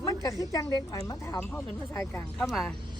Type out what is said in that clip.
มันก็คือจั่งเด็กน้อยมาถามเฮาเป็นภาษากลางเข้ามา